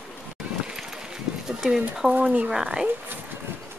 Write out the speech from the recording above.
They're doing pony rides.